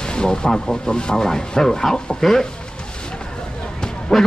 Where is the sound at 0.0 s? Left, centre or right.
Centre.